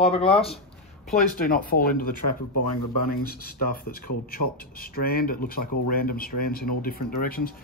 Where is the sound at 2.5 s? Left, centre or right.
Left.